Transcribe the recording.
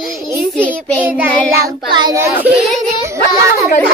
Isipin na lang panaginip lang.